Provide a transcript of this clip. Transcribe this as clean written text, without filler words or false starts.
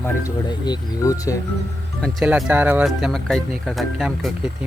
અમારી જોડે એક વીઘું છે, પણ છેલ્લા 4 વર્ષથી અમે કંઈ જ નહીં કરતા, કેમ કે ખેતી.